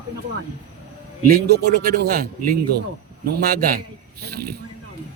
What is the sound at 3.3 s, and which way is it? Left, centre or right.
Speech, right.